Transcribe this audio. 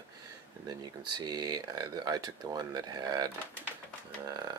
And then you can see I took the one that had